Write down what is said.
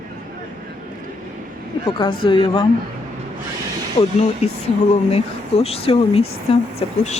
І показую вам одну із головних площ цього місця. Це площа.